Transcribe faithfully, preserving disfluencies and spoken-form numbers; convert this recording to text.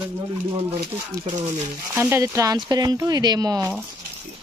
ನೋಡಿ, ಇದು ಒಂದು ಬರುತ್ತೆ, ಈ ಥರ ಒಂದು ಇದೆ. అంటే అది ట్రాన్స్పరెంట్, ఇదేమో.